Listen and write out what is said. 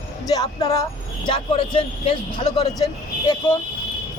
যে আপনারা যা করেছেন বেশ ভালো করেছেন। এখন।